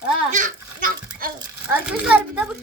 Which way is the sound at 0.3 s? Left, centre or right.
Right.